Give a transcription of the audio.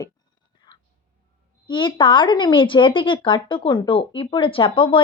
ఈ తాడుని మీ చేతికి కట్టుకుంటూ ఇప్పుడు చెప్పబోయే